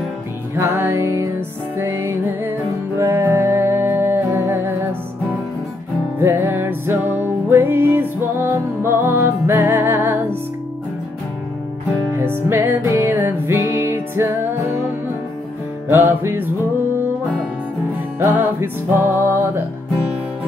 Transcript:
Behind stained glass, there's always one more mask. Has man been a victim of his woman, of his father?